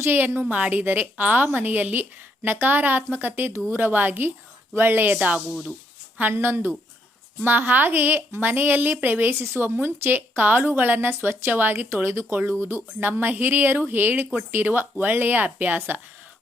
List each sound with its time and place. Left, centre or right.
0.0 s a woman's voice: right